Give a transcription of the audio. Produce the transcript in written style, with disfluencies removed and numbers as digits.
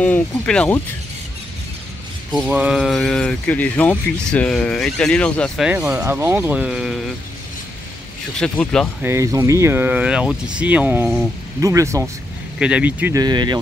Ont coupé la route pour que les gens puissent étaler leurs affaires à vendre sur cette route-là. Et ils ont mis la route ici en double sens, que d'habitude elle est en